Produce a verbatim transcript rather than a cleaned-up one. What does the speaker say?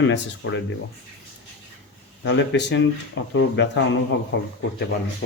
Message করে দেব, তাহলে patient অত ব্যথা অনুভব করতে পারবে।